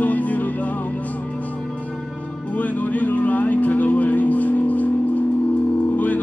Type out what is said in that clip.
Kneel down when a little like the way. When